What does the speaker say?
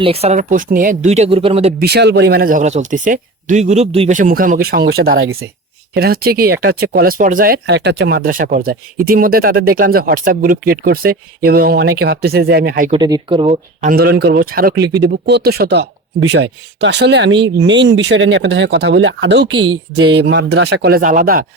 Lecturer post নিয়ে দুইটা গ্রুপের মধ্যে বিশাল পরিমাণে ঝগড়া চলতেছে। দুই গ্রুপ দুই পাশে মুখামুখি সংঘর্ষে দাঁড়ায় গেছে। সেটা হচ্ছে কি, একটা হচ্ছে কলেজ পর্যায়ের আর একটা হচ্ছে মাদ্রাসা পর্যায়ে। ইতিমধ্যে তাদের দেখলাম যে WhatsApp group create করছে এবং অনেকে ভাবতেছে যে আমি হাইকোর্টে রিট করব, আন্দোলন করব, স্মারকলিপি দেবো, কত শত বিষয়। তো আসলে আমি মেইন বিষয়টা নিয়ে আপনাদের সঙ্গে কথা বলি, আদৌ কি যে মাদ্রাসা কলেজ আলাদা?